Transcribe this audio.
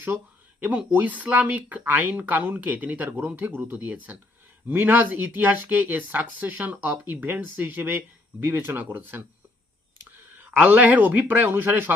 এবং ঐসলামিক আইন কানুনকে তিনি তার গ্রন্থে গুরুত্ব দিয়েছেন। মিনহাজ ইতিহাসকে এ succession of events হিসেবে বিবেচনা করেছেন। আল্লাহের অভিপ্রায় অনুসারে।